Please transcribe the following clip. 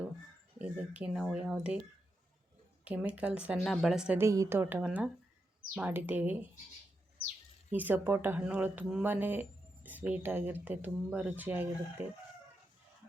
ಇದಕ್ಕೆ ನಾವು ಯಾವುದೇ ಕೆಮಿಕಲ್ಸನ್ನು ಬಳಸದೆ ಈ ತೋಟವನ್ನು ಮಾಡಿದ್ದೇವೆ. ಈ ಸಪೋಟ ಹಣ್ಣುಗಳು ತುಂಬಾ ಸ್ವೀಟಾಗಿರುತ್ತೆ, ತುಂಬ ರುಚಿಯಾಗಿರುತ್ತೆ.